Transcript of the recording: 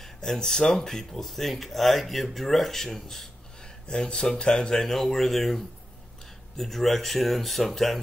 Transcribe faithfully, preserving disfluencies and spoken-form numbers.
And some people think I give directions. And sometimes I know where they're the direction, and sometimes